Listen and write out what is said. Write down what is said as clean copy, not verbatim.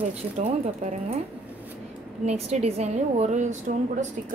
வச்சுட்டோம். இப்போ பாருங்கள், நெக்ஸ்ட்டு டிசைன்லேயும் ஒரு ஸ்டோன் கூட ஸ்டிக்.